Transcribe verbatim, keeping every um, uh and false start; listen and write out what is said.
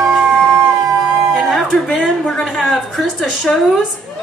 And after Ben, we're going to have Krista Shows.